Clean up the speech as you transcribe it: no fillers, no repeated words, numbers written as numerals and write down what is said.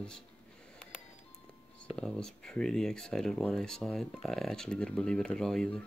So I was pretty excited when I saw it. I actually didn't believe it at all either.